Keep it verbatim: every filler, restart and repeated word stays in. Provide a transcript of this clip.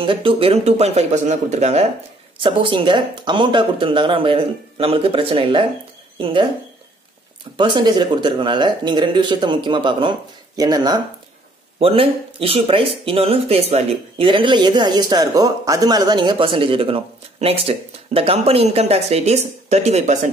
இங்கே டூ வெறும் two point five percent தான் கொடுத்துருக்காங்க. சப்போஸ் இங்கே அமௌண்ட்டாக கொடுத்துருந்தாங்கன்னா நம்ம நம்மளுக்கு பிரச்சனை இல்லை. இங்கே பர்சன்டேஜில் கொடுத்துருக்கனால நீங்கள் ரெண்டு விஷயத்த முக்கியமாக பார்க்கணும். என்னன்னா, ஒன்று இஷ்யூ ப்ரைஸ், இன்னொன்று ஃபேஸ் வேல்யூ. இது ரெண்டுல எது ஹையஸ்டாக இருக்கோ அது மேலே தான் நீங்கள் பர்சன்டேஜ் எடுக்கணும். Next, the company income tax rate is thirty five percent.